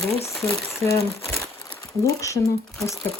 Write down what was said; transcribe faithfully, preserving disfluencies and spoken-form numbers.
Це локшина, ось така.